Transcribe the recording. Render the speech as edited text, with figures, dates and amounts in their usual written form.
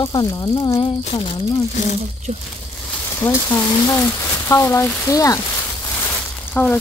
Có con nó ấy, con nó với con đây khâu lo chứ à, khâu lo.